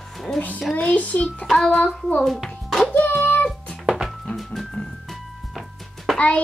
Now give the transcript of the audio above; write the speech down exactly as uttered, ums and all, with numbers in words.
Visit our home. Yes. I.